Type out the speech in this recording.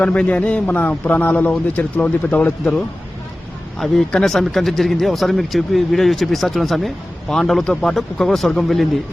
పోయింది అని మన పురాణాలలో ఉంది, చరిత్రలో ఉంది, పెద్దవాళ్ళు చెప్తారు. అవి ఇక్కడనే స్వామి, ఇక్కడ జరిగింది. ఒకసారి మీకు వీడియో చూపిస్తా చూడండి స్వామి. పాండవులతో పాటు కుక్క కూడా స్వర్గం వెళ్ళింది.